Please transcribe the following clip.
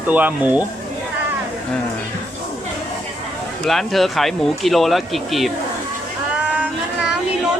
ตัวหมู ร้านเธอขายหมูกิโลละกี่กีบ เงินลาวนี่โล